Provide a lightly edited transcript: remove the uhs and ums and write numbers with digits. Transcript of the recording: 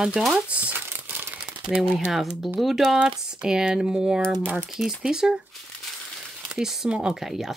Dots. Then we have blue dots and more marquise. These are these small. Okay, yeah,